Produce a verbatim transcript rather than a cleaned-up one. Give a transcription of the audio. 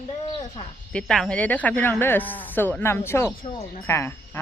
เด้อค่ะ ติดตามให้ได้เด้อค่ะพี่น้องเด้อโสนำโชค โชคนะคะ ค่ะ.